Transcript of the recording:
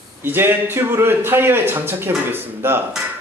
이제 튜브를 타이어에 장착해 보겠습니다.